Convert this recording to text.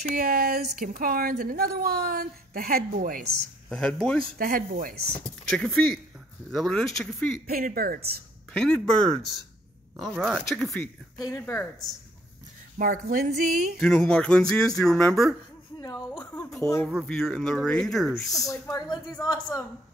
Trias, Kim Carnes, and another one, The Head Boys. The Head Boys? The Head Boys. Chicken feet. Is that what it is? Chicken feet. Painted birds. Painted birds. All right. Chicken feet. Painted birds. Mark Lindsay. Do you know who Mark Lindsay is? Do you remember? No. Paul Revere and the Raiders. Like, Mark Lindsay's awesome.